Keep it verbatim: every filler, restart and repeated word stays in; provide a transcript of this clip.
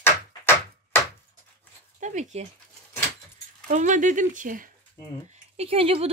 Tabii ki. Babama dedim ki Hı. ilk önce bu.